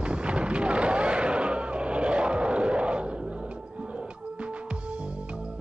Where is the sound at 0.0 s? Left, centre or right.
Right.